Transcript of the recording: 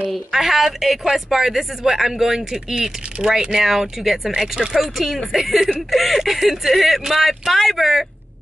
I have a Quest bar. This is what I'm going to eat right now to get some extra proteins and to hit my fiber.